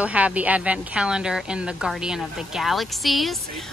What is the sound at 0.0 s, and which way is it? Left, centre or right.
Speech, centre.